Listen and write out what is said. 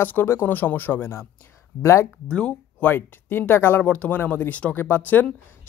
কাজ করবে, কোনো সমস্যা হবে না। Black, blue, white তিনটা কালার বর্তমানে আমাদের স্টকে পাচ্ছেন।